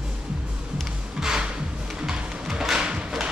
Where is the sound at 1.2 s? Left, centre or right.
Centre.